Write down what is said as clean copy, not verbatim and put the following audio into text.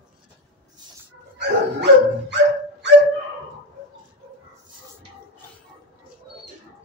(no speech)